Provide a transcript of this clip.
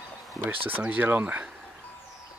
Bo jeszcze są zielone.